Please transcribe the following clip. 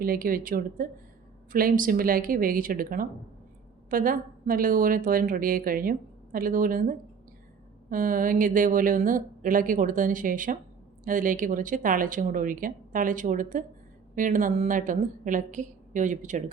ഇതിലേക്ക് വെച്ച് കൊടുത്ത് ഫ്ലെയിം സിമ്മിലാക്കി വേവിച്ചെടുക്കണം. അപ്പോൾ ഇതാ നല്ലതുപോലെ തോരൻ റെഡിയായി കഴിഞ്ഞു. നല്ലതുപോലെ ഒന്ന് ഇതേപോലെ ഒന്ന് ഇളക്കി കൊടുത്തതിന് ശേഷം അതിലേക്ക് കുറച്ച് താളിച്ചും കൂടെ ഒഴിക്കാം. താളിച്ച് കൊടുത്ത് വീണ്ടും നന്നായിട്ടൊന്ന് ഇളക്കി യോജിപ്പിച്ചെടുക്കാം.